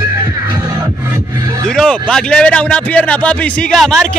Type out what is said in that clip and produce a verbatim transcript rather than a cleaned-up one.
Duro, back lever a una pierna, papi, siga, marque.